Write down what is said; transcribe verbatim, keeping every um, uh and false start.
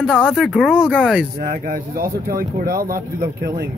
And the other girl, guys. Yeah, guys, she's also telling Cordell not to do the killing.